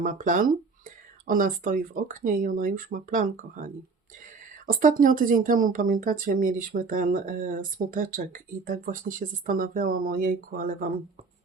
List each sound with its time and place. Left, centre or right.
0.0 s speech: right